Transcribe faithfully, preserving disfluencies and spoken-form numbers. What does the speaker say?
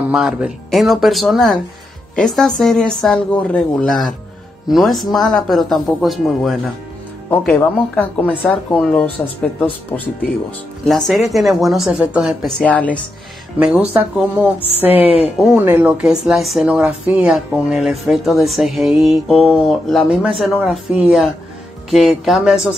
Marvel. En lo personal, esta serie es algo regular. No es mala, pero tampoco es muy buena. Ok, vamos a comenzar con los aspectos positivos. La serie tiene buenos efectos especiales. Me gusta cómo se une lo que es la escenografía con el efecto de C G I o la misma escenografía que cambia esos